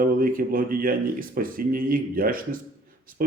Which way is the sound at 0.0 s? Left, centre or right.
Right.